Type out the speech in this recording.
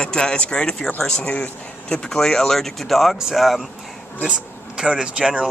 It's great if you're a person who's typically allergic to dogs. This coat is generally